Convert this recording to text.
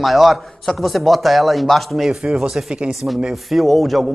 Maior, só que você bota ela embaixo do meio-fio e você fica em cima do meio-fio ou de alguma